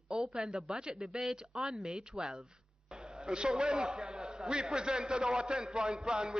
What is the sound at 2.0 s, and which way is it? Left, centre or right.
A man's voice, right.